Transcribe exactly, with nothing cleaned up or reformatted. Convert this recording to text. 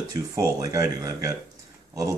Too full like I do. I've got a little.